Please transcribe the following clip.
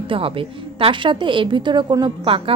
হবে। তার সাথে এর ভিতরে কোনো পাকা